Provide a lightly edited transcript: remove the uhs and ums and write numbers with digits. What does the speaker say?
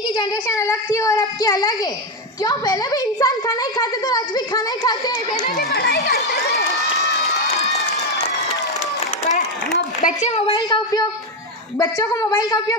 की जनरेशन अलग थी और अब की अलग है। क्यों, पहले भी इंसान खाना ही खाते थे और आज भी खाना ही खाते हैं, पहले भी पढ़ाई करते थे। पर बच्चों को मोबाइल का उपयोग।